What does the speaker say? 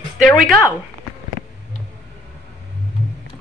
There we go.